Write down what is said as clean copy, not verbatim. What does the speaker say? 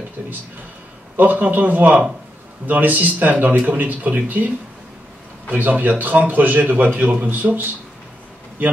Capitaliste. Or, quand on voit dans les systèmes, dans les communautés productives, par exemple, il y a 30 projets de voitures open source, il y en